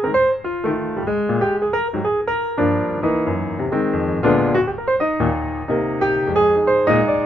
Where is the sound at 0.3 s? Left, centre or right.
Centre.